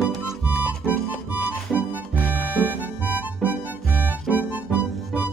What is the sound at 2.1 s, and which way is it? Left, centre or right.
Music, left.